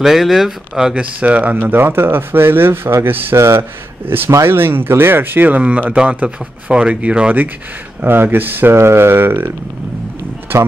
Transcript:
Phlé libh agus na dánta a phlé libh agus is maith linn go léir, sílim, dánta Phádraig Uí Ghrádaigh agus tá.